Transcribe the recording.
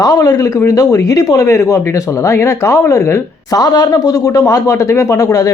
காவலர்களுக்கு விழுந்த ஒரு இடி போலவே இருக்கும் அப்படின்னு சொல்லலாம். ஏன்னா காவலர்கள் சாதாரண பொதுக்கூட்டம் ஆர்ப்பாட்டத்தையுமே பண்ணக்கூடாது.